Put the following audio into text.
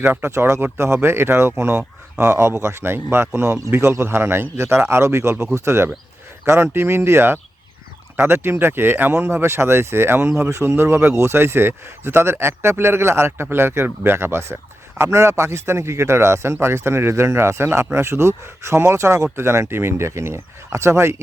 গ্রাফটা চড়া করতে হবে, এটারও কোনো অবকাশ নাই বা কোনো বিকল্প ধারা নাই যে তারা আরও বিকল্প খুঁজতে যাবে। কারণ টিম ইন্ডিয়া তাদের টিমটাকে এমনভাবে সাজাইছে, এমনভাবে সুন্দরভাবে গোছাইছে যে তাদের একটা প্লেয়ার গেলে আরেকটা প্লেয়ারকে ব্যাকআপ আছে। আপনারা পাকিস্তানি ক্রিকেটাররা আছেন, পাকিস্তানি লেজেন্ডরা আছেন, আপনারা শুধু সমালোচনা করতে জানেন টিম ইন্ডিয়াকে নিয়ে। আচ্ছা ভাই,